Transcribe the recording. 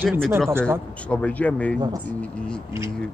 Cmentarz, trochę, tak? Obejdziemy i